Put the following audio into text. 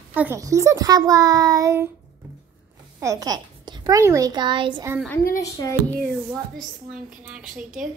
Okay, he's a towel. Okay, but anyway, guys, I'm gonna show you what the slime can actually do.